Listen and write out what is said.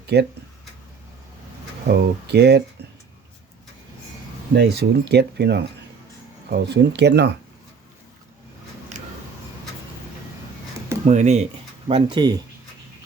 7 เข้า 7 ได้ 07 พี่น้อง เข้า 07 เนาะ มื้อนี้วันที่